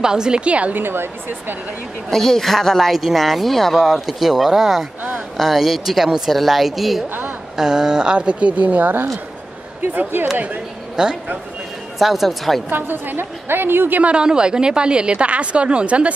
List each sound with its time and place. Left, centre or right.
0.0 s speech: centre
0.4 s a woman's voice: right
0.7 s a woman's voice: right
2.0 s speech: centre
3.7 s speech: centre
7.5 s a woman's voice: centre; by 8.9 s right
10.3 s speech: right
11.0 s a woman's voice: centre
12.0 s speech: centre
12.6 s a woman's voice: right
14.0 s a woman's voice: right